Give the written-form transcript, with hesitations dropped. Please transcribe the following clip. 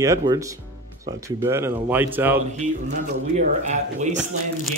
Edwards. It's not too bad. And a lights out. Heat. Remember, we are at Wasteland.